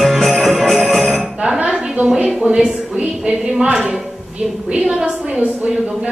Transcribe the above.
Та наш дід Омелько не спить, не дрімає. Він пильно рослину свою доглядає.